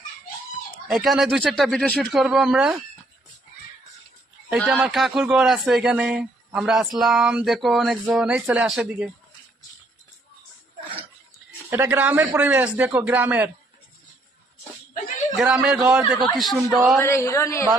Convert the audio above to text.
এখানে দুই চারটা ভিডিও শুট করব আমরা। এইটা আমার কাকুর ঘর আছে, এখানে আমরা আসলাম। দেখো অনেকজন এই চলে আসে দিকে। এটা গ্রামের পরিবেশ, দেখো গ্রামের ঘর দেখো কি সুন্দর।